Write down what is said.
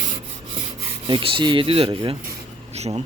Eksi 7 derece şu an.